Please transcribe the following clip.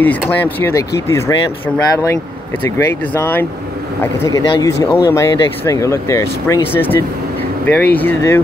These clamps here, they keep these ramps from rattling. It's a great design. I can take it down using only my index finger. Look there, spring assisted, very easy to do.